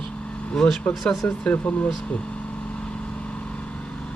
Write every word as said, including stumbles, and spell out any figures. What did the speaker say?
Ulaşmak isterseniz telefon numarası bu.